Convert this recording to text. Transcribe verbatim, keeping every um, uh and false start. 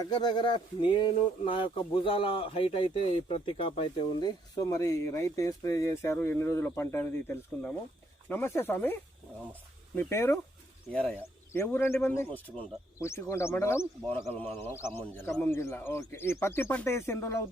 దగ్గర దగ్గర నేను నా యొక్క భుజాల హైట్ అయితే ఈ ప్రతి కాపు అయితే ఉంది. సో మరి రైతు ఏ స్ప్రే చేశారు, ఎన్ని రోజుల పంట అనేది తెలుసుకుందాము. నమస్తే స్వామి, మీ పేరు? ఏరయ్య. ఏ ఊరండి మంది? ముష్టికుంట. ముష్టికొండ మండలం, బోనకల్ మండలం, ఖమ్మం జిల్లా. ఖమ్మం జిల్లా. ఓకే, ఈ పత్తి పంట వేసి ఎన్ని రోజులు?